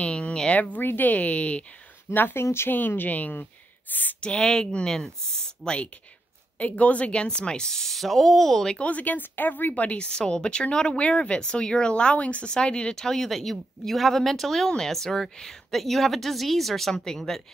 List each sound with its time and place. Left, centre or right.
0.0 s a sound: left
0.6 s speech: left
2.1 s speech: left
2.4 s speech: left
2.7 s speech: left
4.4 s a woman's voice: centre
6.6 s a woman's voice: left; by 8.7 s centre
8.7 s a woman's voice: left; by 17.4 s centre